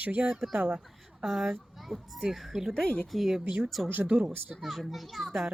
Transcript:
Що я питала, а у цих людей, які б'ються, вже дорослі, даже можуть вдарити.